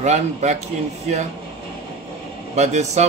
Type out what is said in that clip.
Run back in here, but there's some.